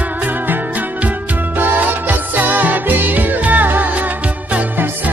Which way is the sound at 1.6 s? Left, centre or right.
Right.